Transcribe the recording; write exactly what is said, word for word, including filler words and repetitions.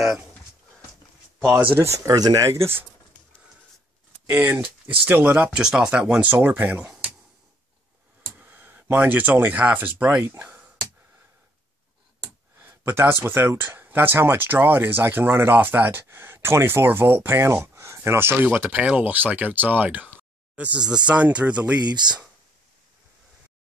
Uh, positive or the negative, and it's still lit up just off that one solar panel. Mind you, it's only half as bright, but that's without, that's how much draw it is. I can run it off that twenty-four volt panel, and I'll show you what the panel looks like outside. This is the sun through the leaves.